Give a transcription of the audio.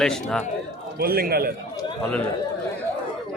వేసిందా? బొల్లింగాలేదు. పళ్ళు.